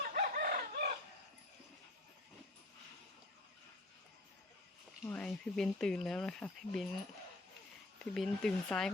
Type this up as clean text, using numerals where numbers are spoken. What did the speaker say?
โอ้ยพี่บินตื่นแล้วนะคะ พี่บินตื่นสาย